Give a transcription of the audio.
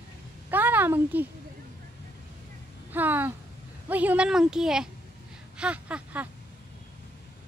कहाँ रहा मंकी? हाँ वो ह्यूमन मंकी है। हा हा हा।